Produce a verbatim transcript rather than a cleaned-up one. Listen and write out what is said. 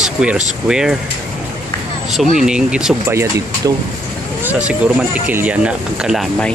Square square. So meaning gitsugba ya dito sa siguro mantikilya na kag kalamay.